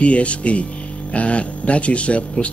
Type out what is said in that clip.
PSA. That is